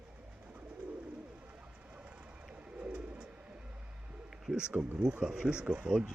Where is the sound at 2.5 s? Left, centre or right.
Right.